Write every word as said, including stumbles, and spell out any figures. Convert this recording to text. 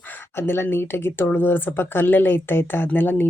ಅದನ್ನೆಲ್ಲ ನೀಟಾಗಿ ತೊಳೆದು ಸ್ವಲ್ಪ ಕಲ್ಲೆಲ್ಲ ಇತ್ತಾಯ್ತಾ, ಅದನ್ನೆಲ್ಲ ನೀ.